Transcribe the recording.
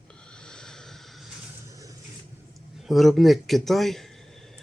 Виробник Китай.